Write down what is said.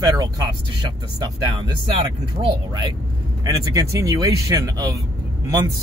Federal cops to shut this stuff down. This is out of control, right? And it's a continuation of months.